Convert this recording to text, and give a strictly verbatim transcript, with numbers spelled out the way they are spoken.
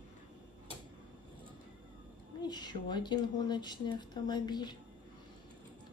Еще один гоночный автомобиль.